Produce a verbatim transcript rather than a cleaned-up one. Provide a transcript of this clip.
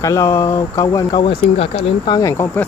Kalau kawan-kawan singgah kat Lentang kan, korang.